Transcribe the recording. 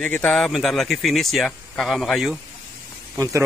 Ini kita bentar lagi finish ya, Kakak Makayu. Untuk